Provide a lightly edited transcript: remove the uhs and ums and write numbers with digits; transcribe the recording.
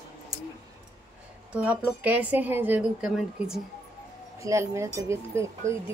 तो आप लोग कैसे हैं ज़रूर कमेंट कीजिए। फिलहाल मेरा तबीयत कोई।